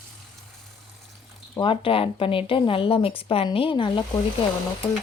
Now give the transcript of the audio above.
Water add பண்ணிவிட்டு நல்லா mix பண்ணி நல்லா கொதிக்க விடணும். ஃபுல்.